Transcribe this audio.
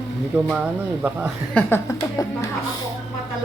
Hindi ko maano eh, baka. Baka ako ang.